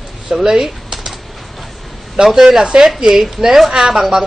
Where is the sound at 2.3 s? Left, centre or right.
Right.